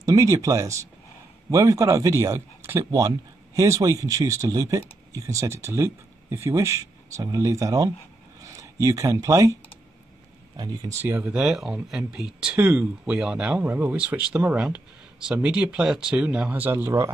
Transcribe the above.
The media players. Where we've got our video, clip 1, here's where you can choose to loop it. You can set it to loop if you wish. So I'm going to leave that on. You can play, and you can see over there on MP2 we are now. Remember, we switched them around. So Media Player 2 now has our